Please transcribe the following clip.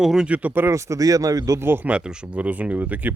Ґрунті то прирости дає навіть до 2 метрів, щоб ви розуміли. Такі.